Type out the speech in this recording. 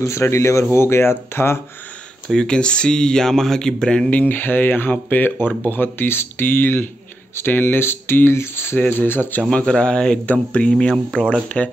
दूसरा डिलीवर हो गया था। तो you can see Yamaha की ब्रांडिंग है यहाँ पे और बहुत ही स्टेनलेस स्टील से जैसा चमक रहा है, एकदम प्रीमियम प्रोडक्ट है।